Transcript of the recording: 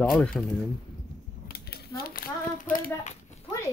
Dollars from him. No, put it back. Put it.